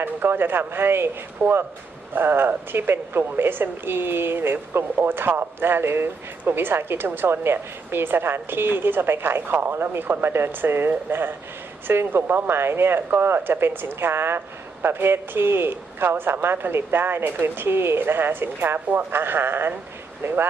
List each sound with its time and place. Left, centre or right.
0.0 s speech: right
1.4 s speech: right
2.1 s speech: right